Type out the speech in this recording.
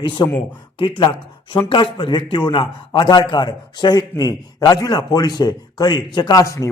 ઈસમો, કેટલાક શંકાસ્પદ વ્યક્તિઓના આધાર કાર્ડ સહિતની રાજુલા પોલીસે કરી ચકાસણી.